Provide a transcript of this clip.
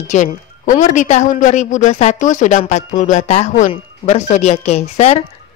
Jun. Umur di tahun 2021 sudah 42 tahun, berzodiak Cancer.